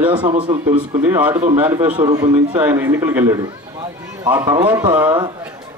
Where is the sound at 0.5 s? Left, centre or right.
Centre.